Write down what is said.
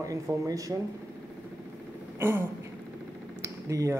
Information. The